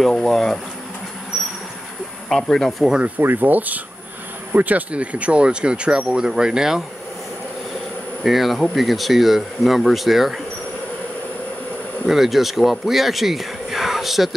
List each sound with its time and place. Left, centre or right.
0.0 s speech: centre
2.2 s speech: centre
3.2 s speech: right; by 6.8 s centre
8.2 s speech: centre
12.1 s speech: centre